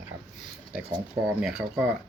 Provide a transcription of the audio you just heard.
นะครับ แต่ของปลอมเนี่ยเขาก็